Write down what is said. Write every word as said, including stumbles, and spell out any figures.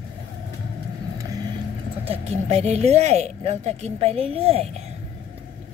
ก็จะกินไปเรื่อยๆเราจะกินไปเรื่อยๆ